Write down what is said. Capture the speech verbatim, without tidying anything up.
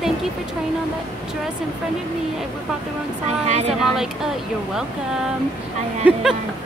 Thank you for trying on that dress in front of me. I bought the wrong size. I'm all like, uh, you're welcome. I had it on.